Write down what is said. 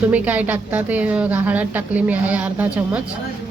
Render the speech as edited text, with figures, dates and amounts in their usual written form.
तुम्ही काय टाकता ते बघा, हळद टाकली मी आहे अर्धा चम्मच.